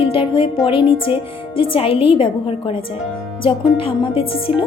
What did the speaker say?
Filter হয়ে পড়ে নিচে যে চাইলেই ব্যবহার করা যায়। যখন ঠাম্মা বেঁচে ছিল।